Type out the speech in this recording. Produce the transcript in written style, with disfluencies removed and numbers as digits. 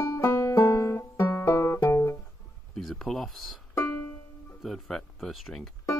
These are pull-offs, third fret, first string.